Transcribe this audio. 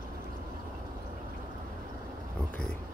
Okay.